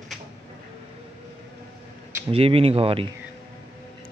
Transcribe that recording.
ये भी नहीं खा रही।